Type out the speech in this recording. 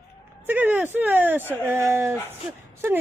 这个是你。